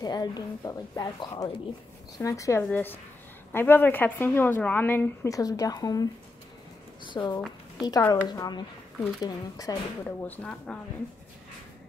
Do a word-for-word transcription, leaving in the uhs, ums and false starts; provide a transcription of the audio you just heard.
Editing, but like bad quality. So next we have this. My brother kept thinking it was ramen because we got home, so he thought it was ramen. He was getting excited, but it was not ramen.